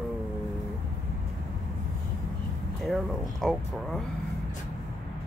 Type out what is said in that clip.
Heirloom okra.